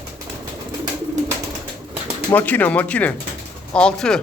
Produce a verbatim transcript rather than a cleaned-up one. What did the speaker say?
Makine makine. Altı.